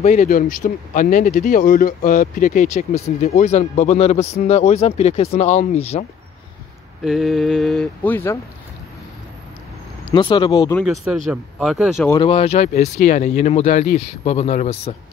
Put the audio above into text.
Arabayla dönmüştüm. Annen de dedi ya öyle plakayı çekmesin dedi. O yüzden babanın arabasında, o yüzden plakasını almayacağım. O yüzden nasıl araba olduğunu göstereceğim. Arkadaşlar o araba acayip eski yani, yeni model değil babanın arabası.